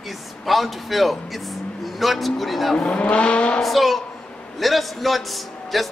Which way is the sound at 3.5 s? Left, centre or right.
Centre.